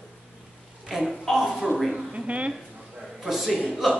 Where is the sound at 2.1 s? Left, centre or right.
Right.